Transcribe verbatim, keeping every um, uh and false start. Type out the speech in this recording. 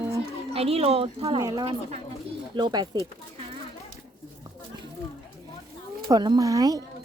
ไอ้นี่โลเท่าไหร่ เมลอน โลแปดสิบ ผลไม้